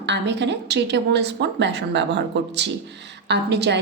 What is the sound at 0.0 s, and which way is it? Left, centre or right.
A woman's voice, right.